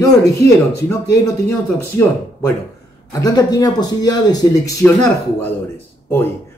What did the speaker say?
No lo eligieron, sino que no tenían otra opción. Bueno, Atlanta tiene la posibilidad de seleccionar jugadores hoy.